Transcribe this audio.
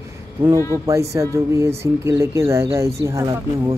तुम लोगों को पैसा जो भी है छीन के लेके जाएगा, ऐसी हालत में हो।